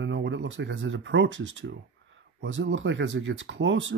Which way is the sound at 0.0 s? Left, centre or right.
Right.